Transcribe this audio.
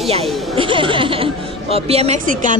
ใหญ่ ปอเปี๊ยะเม็กซิกัน